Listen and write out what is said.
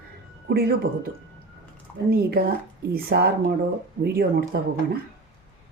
ಕುಡಿಲೂಬಹುದು. ಬನ್ನಿ, ಈಗ ಈ ಸಾರು ಮಾಡೋ ವಿಡಿಯೋ ನೋಡ್ತಾ ಹೋಗೋಣ.